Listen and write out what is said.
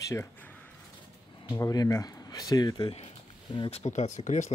Вообще во время всей этой эксплуатации кресла.